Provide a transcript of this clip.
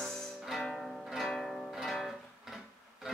(no speech)